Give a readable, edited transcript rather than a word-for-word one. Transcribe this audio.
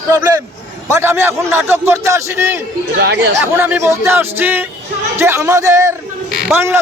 Problem, but আমি এখন নাটক করতে আসিনি। এখন আমি বলতে আসছি যে আমাদের বাংলা।